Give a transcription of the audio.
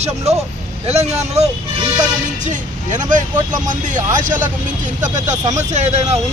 దేశంలో తెలంగాణలో ఇంతకు మించి 80 కోట్ల మంది ఆశలకు మించి ఇంత పెద్ద సమస్య ఏదైనా.